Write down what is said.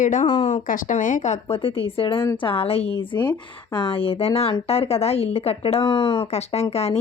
చేయడం కష్టమే, కాకపోతే తీసేయడం చాలా ఈజీ. ఏదైనా అంటారు కదా, ఇల్లు కట్టడం కష్టం కానీ.